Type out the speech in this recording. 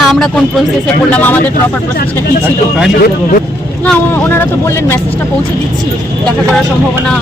আমরা কোন প্রসেসে পড়লাম, আমাদের প্রপার প্রসেসটা কি ছিল না, ওনারা তো বললেন মেসেজটা পৌঁছে দিচ্ছি, দেখা করার সম্ভাবনা।